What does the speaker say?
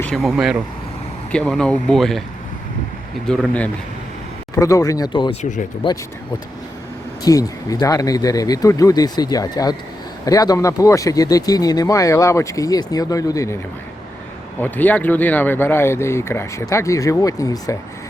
Меру, яке воно убоге і дурне. Продовження того сюжету, бачите? От тінь від гарних дерев. І тут люди сидять. А от рядом на площаді, де тіні немає, лавочки є, ні одної людини немає. От як людина вибирає, де їй краще, так і животні, і все.